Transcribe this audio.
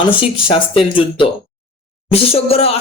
মানসিক স্বাস্থ্যের যুদ্ধ। বিশেষজ্ঞরা।